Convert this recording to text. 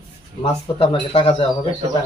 মাঝপথে আপনাকে টাকা দেওয়া হবে, সে টাকা।